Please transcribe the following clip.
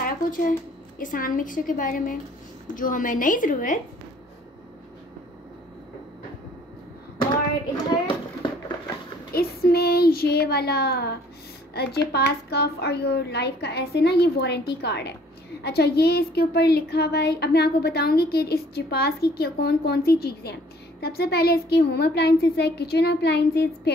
सारा कुछ है इस हैंड मिक्सर के बारे में जो हमें नहीं ज़रूरत। और इधर इसमें ये वाला जेपास का और your life का ऐसे ना ये वारंटी कार्ड है। अच्छा, ये इसके ऊपर लिखा हुआ है। अब मैं आपको बताऊंगी कि इस जेपास की कौन कौन सी चीज़ें हैं। सबसे पहले इसके होम अप्लाइंसेस है, किचन अप्लाइंसेस, फिर।